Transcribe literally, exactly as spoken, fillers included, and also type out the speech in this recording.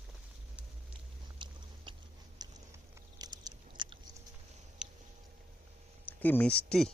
কি মিষ্টি।